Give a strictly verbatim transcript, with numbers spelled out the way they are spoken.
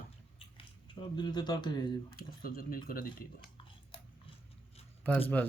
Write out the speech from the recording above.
সব দিলে তো তাড়াতাড়ি হয়ে যাবে। গোস্ত মিল করে দিতে হইব। বাস বাস।